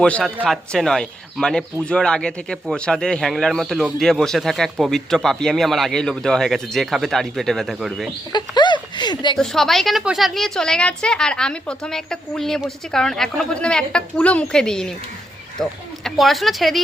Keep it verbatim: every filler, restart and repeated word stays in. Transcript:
প্রসাদ খাচ্ছে নয়, মানে পুজোর আগে থেকে প্রসাদে হ্যাংলার মতো লোভ দিয়ে বসে থাকা এক পবিত্র পাপি আমি। আমার আগেই লোভ দেওয়া হয়ে গেছে, যে খাবে তারই পেটে ব্যথা করবে। তো সবাই এখানে প্রসাদ নিয়ে চলে গেছে, আর আমি প্রথমে একটা কুল নিয়ে বসেছি, কারণ এখনো পর্যন্ত আমি একটা কুলও মুখে দিইনি। তো পড়াশোনা ছেড়ে দিয়ে।